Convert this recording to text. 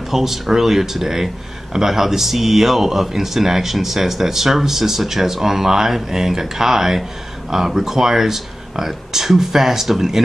Post earlier today about how the CEO of Instant Action says that services such as OnLive and Gaikai requires too fast of an